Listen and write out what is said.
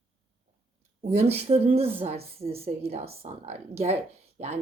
Uyanışlarınız var sizin sevgili aslanlar. Yani.